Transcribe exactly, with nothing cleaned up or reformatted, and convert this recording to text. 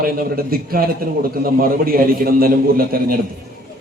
പറയുന്നവരുടെ ധിക്കാരത്തിന് കൊടുക്കുന്ന മറുപടി ആയിരിക്കണം നിലമ്പൂരിലെ തെരഞ്ഞെടുപ്പ്.